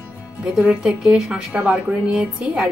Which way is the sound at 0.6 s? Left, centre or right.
Centre.